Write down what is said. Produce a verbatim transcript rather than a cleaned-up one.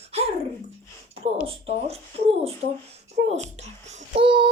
Her gün Brawl Stars, Brawl Stars, Brawl Stars.